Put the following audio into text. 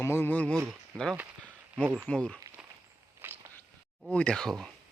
ময়ূর ময়ূর ময়ূর, দাঁড়াও, ময়ূর ময়ূর, ওই দেখো।